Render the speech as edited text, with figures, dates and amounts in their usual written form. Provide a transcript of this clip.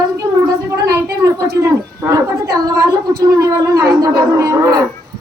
రోజుకి 3 రోజులు కూడా నైట్ టైం నొప్పి వచ్చిందండి. నొప్పి వస్తే తెల్లవారులు కూర్చుని ఉండేవాళ్ళు ఆయనతో పాటు మేము కూడా.